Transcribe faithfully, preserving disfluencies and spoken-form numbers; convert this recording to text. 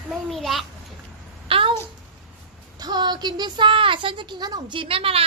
ไม่มีแล้ว เอ้า เธอกินพิซซ่า ฉันจะกินขนมจีนแม่มาลา